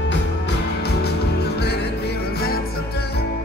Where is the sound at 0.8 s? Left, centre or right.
Left.